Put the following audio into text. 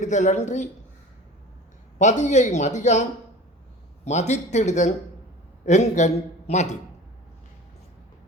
பதியை மதியாம் மதித்திடுதல் எங்கண் மதி.